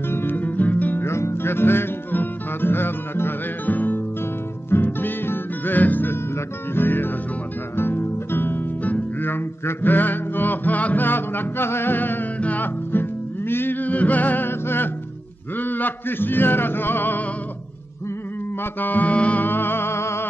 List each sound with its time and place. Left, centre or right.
0.1 s music: left
1.0 s music: left
7.7 s guitar: left
8.9 s music: left
15.5 s speech: left
18.6 s music: left
19.4 s music: left